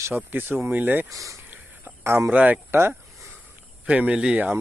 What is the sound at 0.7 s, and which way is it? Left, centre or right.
Speech, right.